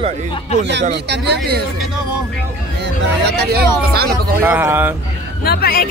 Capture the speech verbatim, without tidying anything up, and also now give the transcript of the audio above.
Y a mí también, fíjense. Eh, pero ya estaría pasando porque Ajá. No, pero es